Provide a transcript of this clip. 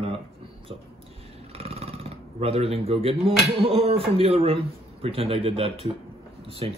Out. So rather than go get more from the other room, pretend I did that too. The same.